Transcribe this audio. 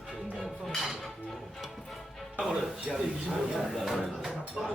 지하로.